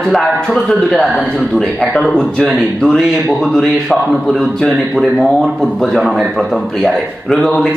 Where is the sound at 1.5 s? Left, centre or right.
Centre.